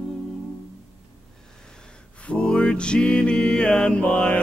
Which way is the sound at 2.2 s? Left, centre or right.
Centre.